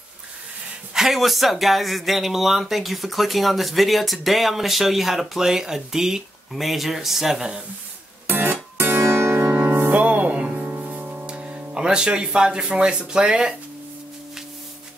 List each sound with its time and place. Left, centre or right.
0.9 s speech: centre
8.3 s music: right
9.9 s music: right
11.2 s speech: right